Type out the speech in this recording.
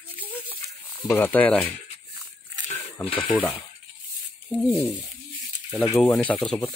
बघा, तयार आहे आमचा हुरडा. त्याला गहू आणि साखरसोबत.